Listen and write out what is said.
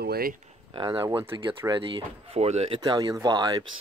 Way, and I want to get ready for the Italian vibes.